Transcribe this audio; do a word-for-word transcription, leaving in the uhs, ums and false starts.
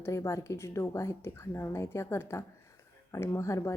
तर हे बारकी जे दोघं आहेत ते खाणार नाहीत याकरता. आणि मग हरभरा.